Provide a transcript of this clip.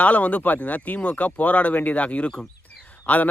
வந்து பார்த்தீங்கன்னா திமுக போராட வேண்டியதாக இருக்கும். அதனால்.